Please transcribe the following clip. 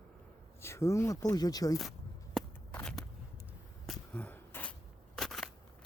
정말 보기 좋죠.